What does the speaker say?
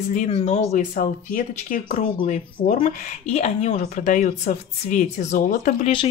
Новые салфеточки круглой формы, и они уже продаются в цвете золота, ближе.